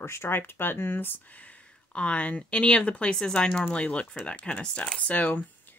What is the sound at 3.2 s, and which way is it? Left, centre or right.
Speech, centre.